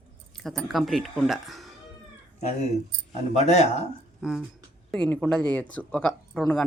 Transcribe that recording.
కథం కంప్లీట్ కుండ. అది అది పడ్డాయా? ఇన్ని కుండలు చేయొచ్చు ఒక 2 గంటలు.